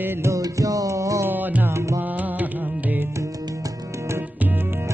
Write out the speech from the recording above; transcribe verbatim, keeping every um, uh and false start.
دل و جانم هم به تو.